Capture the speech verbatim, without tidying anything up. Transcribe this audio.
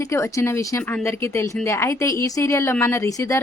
వచ్చిన విషయం అందరికీ తెలిసిందే. అయితే ఈ సీరియల్లో మన రిషిధర్.